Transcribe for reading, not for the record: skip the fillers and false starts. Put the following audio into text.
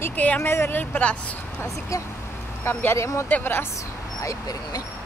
Y que ya me duele el brazo. Así que cambiaremos de brazo. Ay, espérenme.